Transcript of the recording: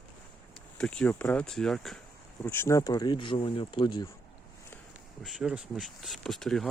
Такі операції, як ручне проріджування плодів. Ось ще раз можете спостерігати.